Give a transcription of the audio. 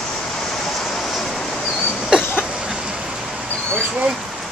Which one?